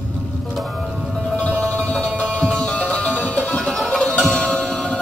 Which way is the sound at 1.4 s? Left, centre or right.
Left.